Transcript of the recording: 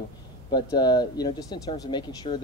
But you know, just in terms of making sure